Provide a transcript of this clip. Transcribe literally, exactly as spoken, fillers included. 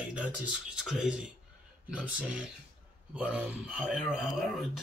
Like, that just, it's crazy. You know what I'm saying? But um, however, however.